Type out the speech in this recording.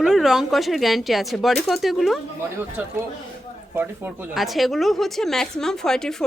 রং কষের guarantee আছে। Body কত এগুলো? বডি হচ্ছে আপু 44 পর্যন্ত। আচ্ছা, এগুলো হচ্ছে ম্যাক্সিমাম 44।